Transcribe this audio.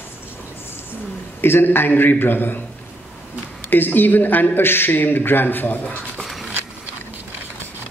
Is an angry brother, is even an ashamed grandfather.